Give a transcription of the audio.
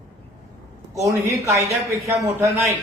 कोणीही कायद्यापेक्षा मोठं नाही.